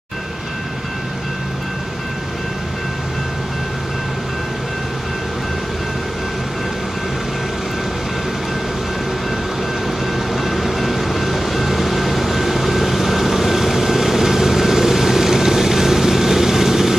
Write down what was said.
(no speech)